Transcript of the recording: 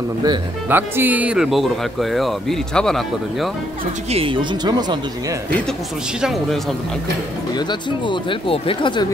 왔는데 낙지를 먹으러 갈 거예요. 미리 잡아놨거든요. 솔직히 요즘 젊은 사람들 중에 데이트 코스로 시장 오는 사람도 많거든. 여자친구 데리고 백화점.